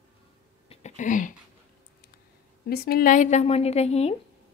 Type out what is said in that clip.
बिस्मिल्लाहिर्रहमानिर्रहीम।